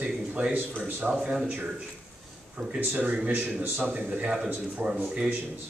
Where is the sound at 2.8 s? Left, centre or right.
Right.